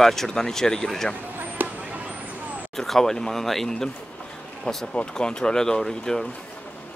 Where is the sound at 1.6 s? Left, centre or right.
Right.